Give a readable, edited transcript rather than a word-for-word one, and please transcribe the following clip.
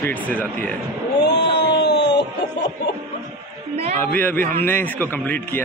Speed से जाती है। अभी अभी हमने इसको कंप्लीट किया।